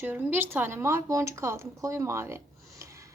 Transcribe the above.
Bir tane mavi boncuk aldım, koyu mavi.